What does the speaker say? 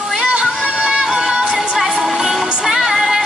Doe je handen maar omhoog en zwaai van links naar rechts.